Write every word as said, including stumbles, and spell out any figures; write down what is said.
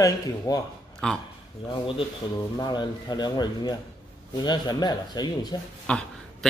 钱给我，啊，然后我就偷偷拿了他两块银元，我想先卖了，先用钱。啊。等。